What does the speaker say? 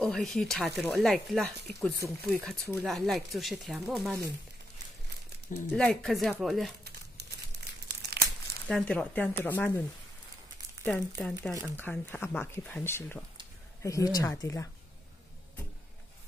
Aw hei hi tha ti rawh like la i kut zungpui kha chhu la like chu hrethiam aw Manun like kha ziak rawh le. Tan ti rawh tan ti rawh Manun tan tan tan ang khan amah khi han hrilh rawh hei hi tha ti la.